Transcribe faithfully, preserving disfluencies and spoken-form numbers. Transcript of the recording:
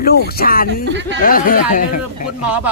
ลูกฉัน อย่าลืมคุณหมอบอก